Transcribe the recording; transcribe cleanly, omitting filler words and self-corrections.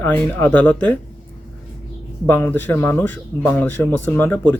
আইন আদালতে বাংলাদেশের মানুষ, বাংলাদেশের মুসলমানরা।